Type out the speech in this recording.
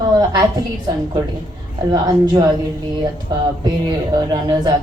Athletes ಅನ್ಕೊಳ್ಳಿ ಅಲ್ವಾ, ಅಂಜು ಆಗಿರಲಿ ಅಥವಾ ಬೇರೆ ರನ್ನರ್ಸ್.